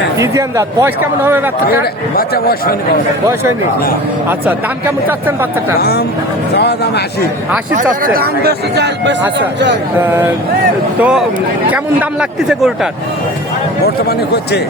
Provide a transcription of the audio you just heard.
Friesian জাত। বয়স কেমন হবে বাচ্চাটা? বাচ্চা বয়স হয়নি বাবা। বয়স হয়নি। আচ্ছা, দাম কেমন চাচ্ছেন বাচ্চাটা? দাম চাওয়া দাম 80। 80 চাচ্ছেন। আচ্ছা, তো কেমন দাম লাগতেছে গরুটার? বর্তমানে করছে।